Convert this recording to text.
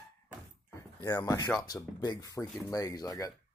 Yeah, my shop's a big freaking maze. I got